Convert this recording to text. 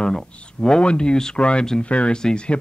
Woe unto you, scribes and Pharisees,